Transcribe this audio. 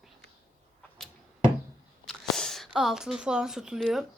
Altılı falan satılıyor.